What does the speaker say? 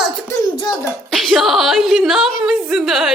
Koltuk turuncu oldu. Ya Aylin ne yapmışsın öyle?